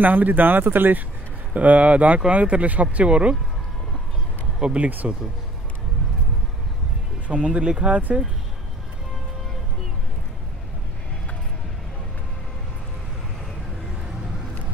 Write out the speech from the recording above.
না হলে যদি দাঁড়াতো তাহলে দাঁড় করানো তাহলে সবচেয়ে বড় ওবেলিক্স হতো। সম্বন্ধে লেখা আছে।